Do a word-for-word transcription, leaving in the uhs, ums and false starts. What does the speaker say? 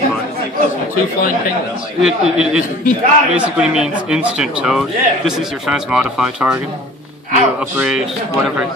Two flying penguins. It, it, it basically means instant toad. This is your transmodify target. You upgrade whatever.